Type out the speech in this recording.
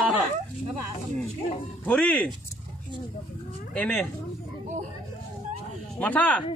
ভৰি এনে, মাথা।